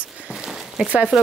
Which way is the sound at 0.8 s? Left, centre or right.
Right.